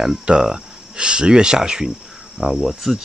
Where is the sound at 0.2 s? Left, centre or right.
Right.